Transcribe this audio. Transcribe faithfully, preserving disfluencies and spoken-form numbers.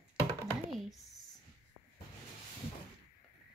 Nice.